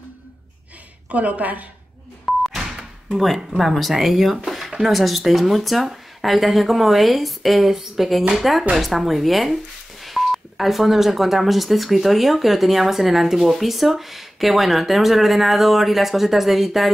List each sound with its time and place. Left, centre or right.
1.0 s a woman's voice: right
2.5 s a sound: centre
3.3 s speech: centre